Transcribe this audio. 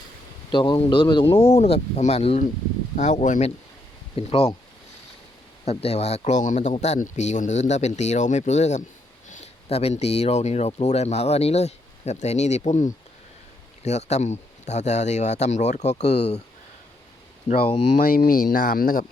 ต้องเดินไปตรงนู้นนะครับประมาณ500-600 เมตร เป็นคลอง ครับแต่ว่าคลองมันต้องตั้นปีคนอื่นถ้าเป็นตีเราไม่ปลื้อครับ ถ้าเป็นตีเรานี่เราปลูได้มาก็อันนี้เลยครับแต่นี่ที่ผม เลือกตั้มแต่ที่ว่าตั้มรถก็คือ เราไม่มีน้ำนะครับ